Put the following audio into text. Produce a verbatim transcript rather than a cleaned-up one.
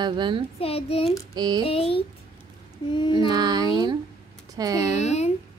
Seven, Seven, eight, eight, nine, ten. Ten.